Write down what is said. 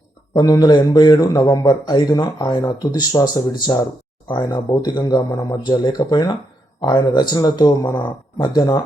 1987 November 5న ఆయన తుదిశ్వాస విడిచారు. ఆయన భౌతికంగా మన మధ్య లేకపోయినా ఆయన రచనలతో మన మధ్యన.